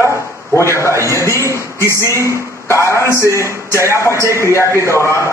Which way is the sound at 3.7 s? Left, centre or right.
Right.